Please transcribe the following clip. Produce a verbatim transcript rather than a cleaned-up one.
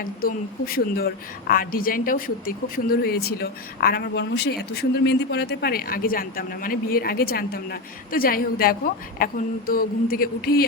একদম খুব সুন্দর, আর ডিজাইনটাও সত্যি খুব সুন্দর হয়েছিল। আর আমার বরমশাই এত সুন্দর মেহেন্দি পরাতে পারে আগে জানতাম না, মানে বিয়ের আগে জানতাম না। তো যাই হোক, দেখো এখন তো ঘুম থেকে উঠেই।